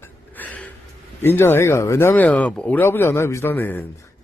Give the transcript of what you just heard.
인정 아이가. 왜냐면 우리 아버지와 나이 비슷하네.